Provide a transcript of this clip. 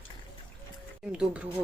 Всім доброго.